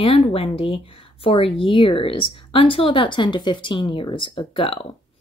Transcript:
and Wendy for years, until about 10 to 15 years ago.